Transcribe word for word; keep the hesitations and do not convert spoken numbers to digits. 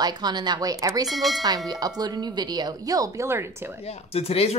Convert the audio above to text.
Icon, and that way every single time we upload a new video, you'll be alerted to it. Yeah. So today's